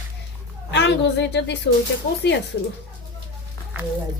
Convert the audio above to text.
আম গোজে এটা দিছো, ওইটা কষি আসলো। আল্লাহ।